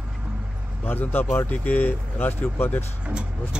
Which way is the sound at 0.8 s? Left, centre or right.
Left.